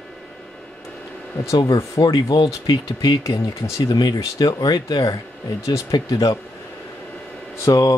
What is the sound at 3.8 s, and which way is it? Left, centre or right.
Speech, left.